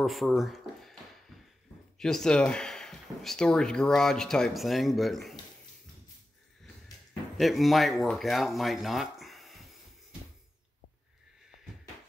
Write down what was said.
For just a storage garage type thing, but it might work out, might not.